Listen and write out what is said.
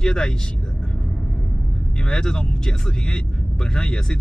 接在一起的。因为这种剪视频本身也是一。